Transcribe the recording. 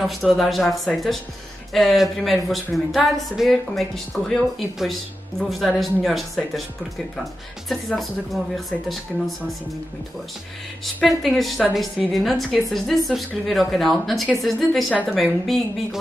Não vos estou a dar já receitas. Primeiro vou experimentar, saber como é que isto correu e depois vou-vos dar as melhores receitas, porque pronto, de certeza absoluta que vão haver receitas que não são assim muito, muito boas. Espero que tenhas gostado deste vídeo, não te esqueças de subscrever ao canal, não te esqueças de deixar também um big, big